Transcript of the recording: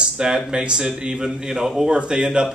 That makes it even, you know, or if they end up